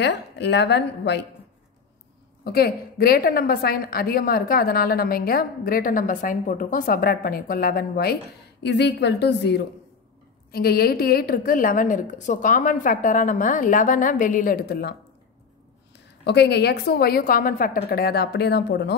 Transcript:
11y. Okay, greater number sign அதிகமாக இருக்குது, அதனால் நம்ம இங்கே greater number sign போட்டிருக்கோம், சப்ராக்ட் பண்ணியிருக்கோம். 11y is equal to 0. இங்கே 88 இருக்குது, 11 இருக்குது. ஸோ காமன் ஃபேக்டராக நம்ம 11ஐ வெளியில் எடுத்துடலாம். ஓகே, இங்கே எக்ஸும் ஒய்யும் காமன் ஃபேக்டர் கிடையாது, அப்படியே தான் போடணும்.